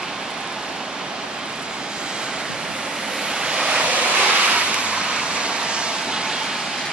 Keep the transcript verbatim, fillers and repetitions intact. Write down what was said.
(no speech)